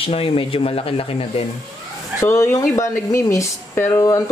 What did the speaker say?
No, yung medyo malaki-laki na din. So, yung iba nagmi-mist, pero ang